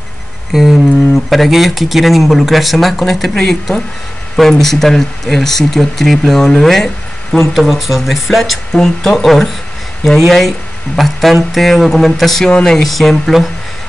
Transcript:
Para aquellos que quieren involucrarse más con este proyecto, pueden visitar el sitio www.box2dflash.org y ahí hay bastante documentación, hay ejemplos.